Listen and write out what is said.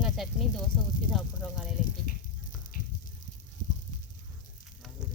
சட்னி தோசை ஊற்றி சாப்பிட்றோம் காலையிலக்கு.